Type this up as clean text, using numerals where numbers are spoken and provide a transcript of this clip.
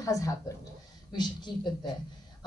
Has happened. We should keep it there.